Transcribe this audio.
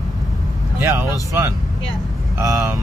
Yeah, it was fun. Yeah.